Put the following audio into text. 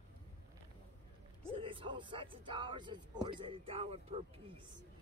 So this whole set's $1, or is it $1 per piece?